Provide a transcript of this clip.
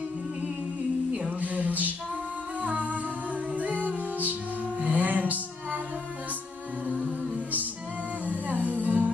A little shy, and sad.